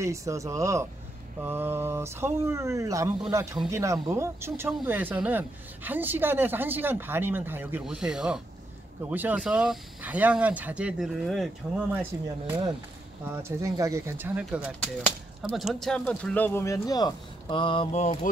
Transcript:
있어서 서울 남부나 경기 남부, 충청도에서는 1시간에서 1시간 반이면 다 여기로 오세요. 오셔서 다양한 자재들을 경험하시면은 제 생각에 괜찮을 것 같아요. 한번 전체 한번 둘러보면요. 뭐.